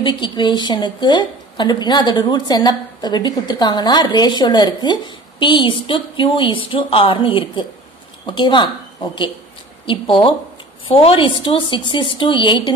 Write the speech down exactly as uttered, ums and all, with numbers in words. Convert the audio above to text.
Cubic இக்குவேஷனுக்கு கண்டுபிடிக்கணும். அதோட roots என்ன எப்படி கொடுத்துருக்காங்கன்னா ரேஷியோல இருக்கு. P is to Q is to ஆர்னு இருக்கு. ஓகேவா? ஓகே, இப்போ four is to six is to eight.